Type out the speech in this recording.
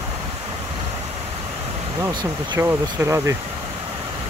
Znao sam da će ovo da se radi.